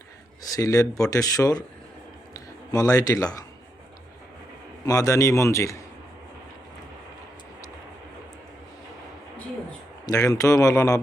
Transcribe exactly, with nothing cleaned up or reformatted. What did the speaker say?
সিলেট বটেশ্বর মালাইটিলা মাদানী মঞ্জিল। দেখেন তো মাওলানা।